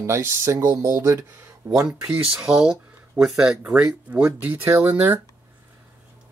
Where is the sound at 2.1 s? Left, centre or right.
Centre.